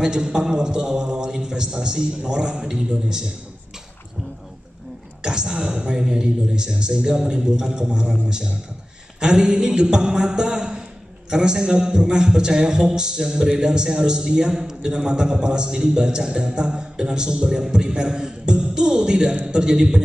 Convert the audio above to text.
Jepang waktu awal-awal investasi norak di Indonesia. Kasar mainnya di Indonesia, sehingga menimbulkan kemarahan masyarakat. Hari ini depan mata, karena saya nggak pernah percaya hoax yang beredar, saya harus lihat dengan mata kepala sendiri, baca data dengan sumber yang primer. Betul tidak terjadi.